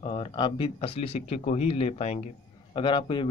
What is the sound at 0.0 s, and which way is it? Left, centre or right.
Speech, left.